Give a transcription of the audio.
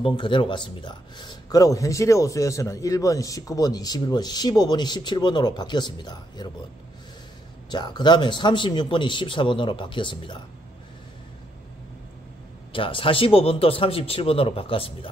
3번 그대로 갔습니다. 그리고 현실의 호수에서는 1번, 19번, 21번, 15번이 17번으로 바뀌었습니다. 여러분. 자, 그 다음에 36번이 14번으로 바뀌었습니다. 자, 45번도 37번으로 바꿨습니다.